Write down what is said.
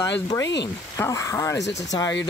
Brain. How hard is it to tire your